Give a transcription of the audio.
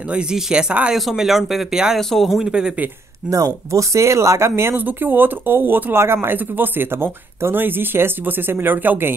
Não existe essa, ah, eu sou melhor no PVP, ah, eu sou ruim no PVP. Não, você laga menos do que o outro ou o outro laga mais do que você, tá bom? Então não existe essa de você ser melhor do que alguém.